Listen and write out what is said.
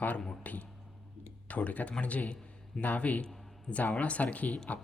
फार मोठी. थोडक्यात म्हणजे नावे जावळासारखी.